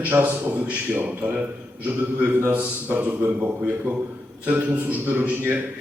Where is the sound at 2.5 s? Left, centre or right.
Right.